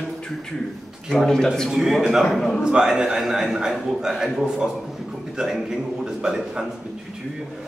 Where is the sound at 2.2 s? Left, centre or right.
Centre.